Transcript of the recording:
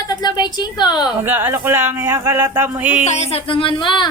Tatlo by 5. Mag-aalok lang eh, akala mo eh. Tayo sarap ng hanwa.